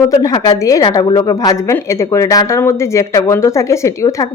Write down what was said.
মতো ঢাকা দিয়ে ডাঁটাগুলোকে ভাজবেন, এতে করে ডাঁটার মধ্যে যে একটা গন্ধ থাকে সেটিও থাকবে।